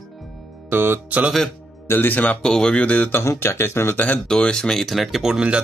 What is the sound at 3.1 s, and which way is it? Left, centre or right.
Speech, left.